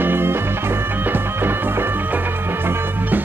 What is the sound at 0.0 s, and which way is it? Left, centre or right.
Music, right.